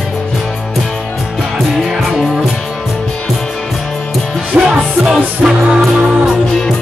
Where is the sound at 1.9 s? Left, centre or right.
Centre.